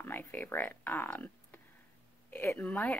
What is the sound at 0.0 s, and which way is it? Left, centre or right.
Speech, left.